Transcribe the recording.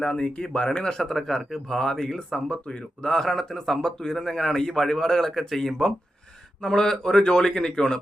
നീക്കി ഭരണി നക്ഷത്രക്കാർക്ക് ഭാവിയിൽ സമ്പത്ത് ഉയരും. ഉദാഹരണത്തിന് സമ്പത്ത് ഉയരുന്നത് എങ്ങനെയാണ്? ഈ വഴിപാടുകളൊക്കെ ചെയ്യുമ്പം നമ്മൾ ഒരു ജോലിക്ക് നിൽക്കുകയാണ്.